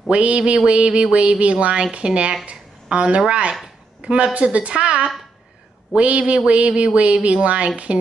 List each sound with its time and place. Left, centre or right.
0.1 s a woman's voice: right
5.9 s a sound: right
6.3 s a woman's voice: right